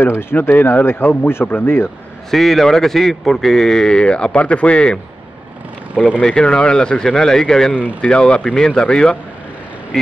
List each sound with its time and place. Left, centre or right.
0.0 s speech: left
2.3 s speech: centre
6.2 s speech: centre